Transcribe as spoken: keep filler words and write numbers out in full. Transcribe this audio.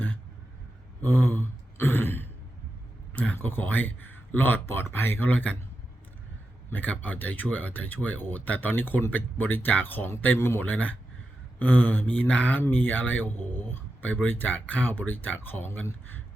นะ เออ นะก็ขอให้รอดปลอดภัยเขาแล้วกัน นะครับ เอาใจช่วยเอาใจช่วยโอ้แต่ตอนนี้คนไปบริจาคของเต็มไปหมดเลยนะ เออ มีน้ำมีอะไรโอ้โห ไปบริจาคข้าวบริจาคของกัน